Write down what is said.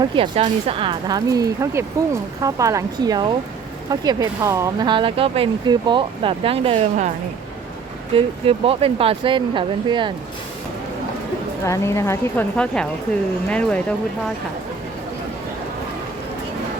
ข้าวเกรียบเจ้านี้สะอาดนะคะ มีข้าวเกรียบกุ้งข้าวปลาหลังเขียวข้าวเกรียบเห็ดหอมนะคะ แล้วก็เป็นกือโป๊ะแบบดั้งเดิมค่ะนี่ คือโป๊ะเป็นปลาเส้นค่ะเพื่อนๆร้านนี้นะคะ ที่คนเข้าแถวคือแม่รวยเต้าหู้ทอดค่ะ